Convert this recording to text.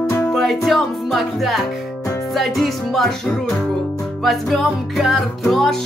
Пойдем в Макдак, садись в маршрутку, возьмем картошку.